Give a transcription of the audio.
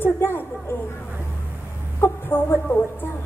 เจ้าได้ตนเอง ก็เพราะว่าตัวเจ้า